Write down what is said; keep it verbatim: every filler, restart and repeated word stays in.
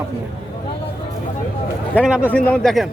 দেখেন আপনার চিন্তা দেখেন।